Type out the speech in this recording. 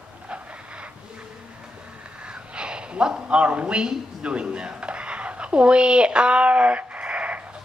What are we doing now? We are.